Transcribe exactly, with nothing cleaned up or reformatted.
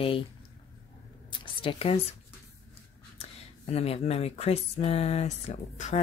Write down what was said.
Stickers. And then we have Merry Christmas, little present.